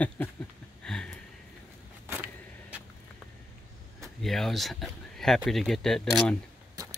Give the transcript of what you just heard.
Yeah, I was happy to get that done.